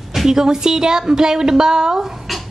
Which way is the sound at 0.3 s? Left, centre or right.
Centre.